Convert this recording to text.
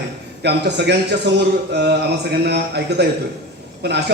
ते आमच्या सगळ्यांच्या समोर आम्हा सगळ्यांना ऐकता येतोय. पण अशा